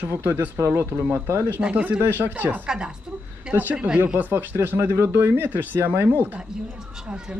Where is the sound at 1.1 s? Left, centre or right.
Right.